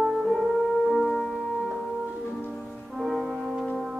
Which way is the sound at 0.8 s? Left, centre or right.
Centre.